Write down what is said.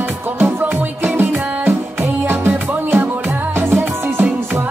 Con un flow muy criminal, ella me pone a volar, sexy sensual.